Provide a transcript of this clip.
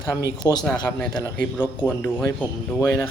ถ้ามีโฆษณาครับในแต่ละคลิปรบกวนดูให้ผมด้วยนะ